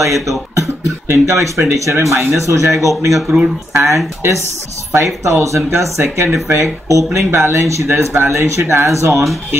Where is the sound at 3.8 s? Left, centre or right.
Right.